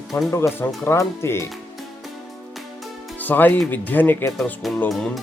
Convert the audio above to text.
పండుగ సంక్రాంతి సాయి విద్యానికేతన్ స్కూల్లో.